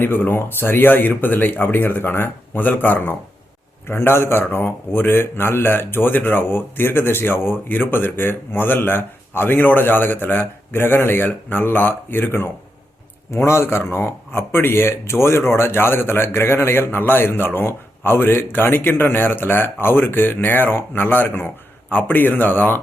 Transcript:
கணிப்புகளும் சரியாக இருப்பதில்லை அப்படிங்கிறதுக்கான முதல் காரணம். ரெண்டாவது காரணம், ஒரு நல்ல ஜோதிடராகவோ தீர்க்கதரிசியாவோ இருப்பதற்கு முதல்ல அவங்களோட ஜாதகத்தில் கிரகநிலைகள் நல்லா இருக்கணும். மூணாவது காரணம், அப்படியே ஜோதிடரோட ஜாதகத்தில் கிரகநிலைகள் நல்லா இருந்தாலும் அவர் கணிக்கின்ற நேரத்தில் அவருக்கு நேரம் நல்லா இருக்கணும். அப்படி இருந்தால் தான்.